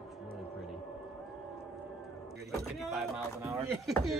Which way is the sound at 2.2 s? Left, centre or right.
Centre.